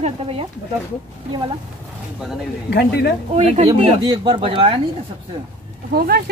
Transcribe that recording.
भैया ये वाला घंटी ना, ये मोदी एक बार बजवाया नहीं था सबसे होगा।